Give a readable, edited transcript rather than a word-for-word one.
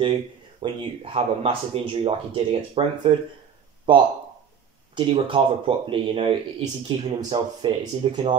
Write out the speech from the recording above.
Do when you have a massive injury like he did against Brentford. But did he recover properly? You know, is he keeping himself fit? Is he looking